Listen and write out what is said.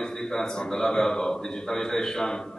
Depends on the level of digitalization.